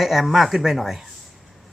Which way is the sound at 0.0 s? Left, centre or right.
Centre.